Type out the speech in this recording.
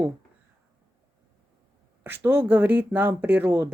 Что говорит нам природа?